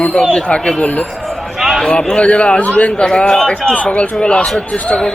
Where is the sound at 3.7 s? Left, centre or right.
Left.